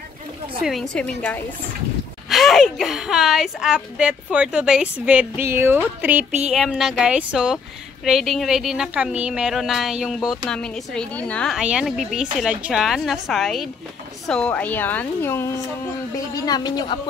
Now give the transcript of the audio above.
Swimming, swimming, guys. Hi guys! Update for today's video. 3 p.m. na, guys. So, ready ready na kami. Meron na yung boat namin is ready na. Ayan, nagbibihis sila dyan na side. So, ayan. Yung baby namin, yung apo.